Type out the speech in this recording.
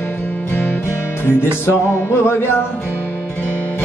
Plus décembre revient.